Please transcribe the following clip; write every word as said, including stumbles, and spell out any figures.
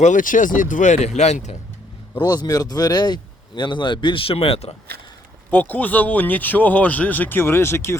Величезні двері, гляньте. Розмір дверей, я не знаю, більше метра. По кузову нічого, жижиків, рижиків.